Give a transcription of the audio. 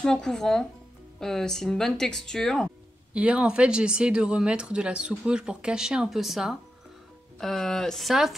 Couvrant, c'est une bonne texture. Hier en fait j'ai essayé de remettre de la sous-couche pour cacher un peu ça. Ça a